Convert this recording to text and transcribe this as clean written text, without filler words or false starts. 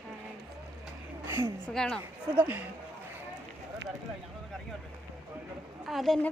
സുഖാണോ? സുഖം. അതെന്നെ.